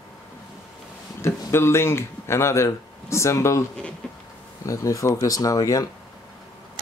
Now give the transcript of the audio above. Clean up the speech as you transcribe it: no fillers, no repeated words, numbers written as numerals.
The building, another symbol. Let me focus now again.